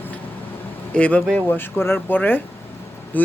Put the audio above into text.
এইভাবে ওয়াশ করার পরে।